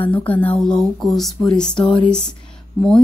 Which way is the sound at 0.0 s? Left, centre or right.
Centre.